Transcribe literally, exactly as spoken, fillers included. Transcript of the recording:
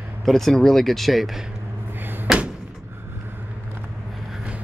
But it's in really good shape.